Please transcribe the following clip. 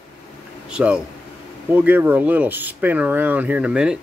So we'll give her a little spin around here in a minute.